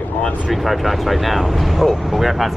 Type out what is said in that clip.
On streetcar tracks right now. Oh, but we are passing.